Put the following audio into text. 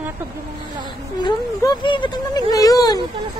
Ang grabe, ba't ang lamig ngayon?